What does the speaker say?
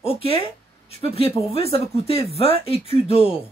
Ok, je peux prier pour vous, ça va coûter 20 écus d'or.